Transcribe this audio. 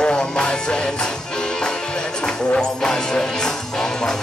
All my friends, all my friends, all my.